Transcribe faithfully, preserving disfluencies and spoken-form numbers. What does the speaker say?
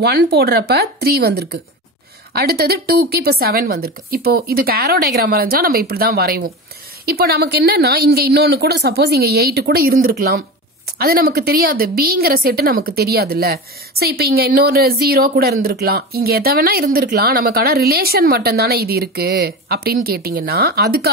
One போடுறப்ப three வந்திருக்கு. அடுத்தது டூக்கு இப்போ செவன் வந்திருக்கு. இப்போ இதுக்கு ஆரோ டயக்ராம் வரைஞ்சா நம்ம இப்படிதான் வரைவோம். இப்போ நமக்கு என்னன்னா இங்க இன்னொன்னு கூட சப்போஸ் இங்க எயிட் கூட இருந்திருக்கலாம், அது நமக்கு தெரியாது. பிங்கிற செட்டு நமக்கு தெரியாதுல்ல. சோ இப்போ இங்க இன்னொரு ஜீரோ கூட இருந்திருக்கலாம், இங்க எதை வேணா இருந்திருக்கலாம். நமக்கான ரிலேஷன் மட்டும் தானே இது இருக்கு அப்படின்னு கேட்டீங்கன்னா அதுக்கு.